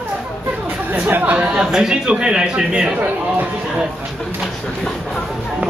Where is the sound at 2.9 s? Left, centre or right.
Right.